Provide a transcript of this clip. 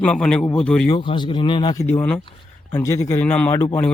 પણ એક ઊભો ધોરિયો ખાસ કરીને નાખી દેવાનો, અને જેથી કરીને આમ આડું પાણી.